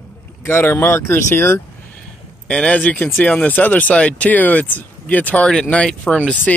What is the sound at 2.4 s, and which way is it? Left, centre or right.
Speech, centre.